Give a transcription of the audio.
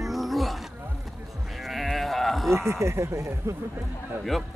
Yep.